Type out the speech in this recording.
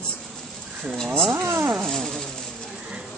Wow.